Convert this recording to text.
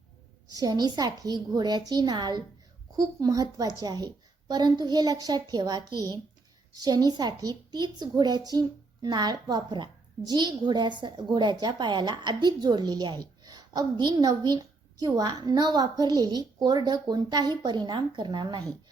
शनीसाठी घोड्याची नाळ खूप महत्त्वाची आहे, परंतु हे लक्षात ठेवा की शनीसाठी तीच घोड्याची नाळ वापरा जी घोड्याच्या पायाला आधीच जोडलेली आहे. अगदी नवीन किंवा न वापरलेली कोरडं कोणताही परिणाम करणार नाही.